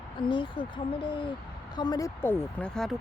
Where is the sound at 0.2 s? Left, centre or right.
Left.